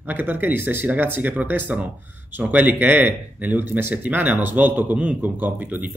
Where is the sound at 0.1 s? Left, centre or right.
Right.